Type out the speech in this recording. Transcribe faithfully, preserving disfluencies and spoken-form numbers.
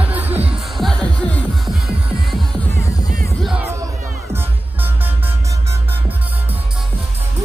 Energy, energy. Yo.